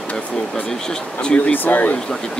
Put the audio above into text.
But it was just two people. It was like a